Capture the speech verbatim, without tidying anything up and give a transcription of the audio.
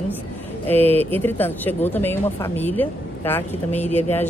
É, entretanto, chegou também uma família, tá? Que também iria viajar.